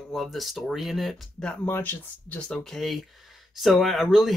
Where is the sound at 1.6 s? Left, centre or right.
Left.